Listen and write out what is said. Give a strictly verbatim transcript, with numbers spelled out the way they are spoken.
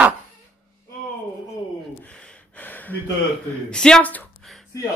Ó, ó. Mi történt? Sziasztok! Szia!